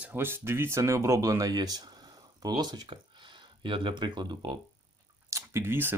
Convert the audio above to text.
Ось дивіться, не оброблена є полосочка. Я для прикладу підвісив.